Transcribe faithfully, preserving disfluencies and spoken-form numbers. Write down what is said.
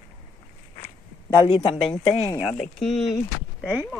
Dali também tem, ó, daqui. Tem.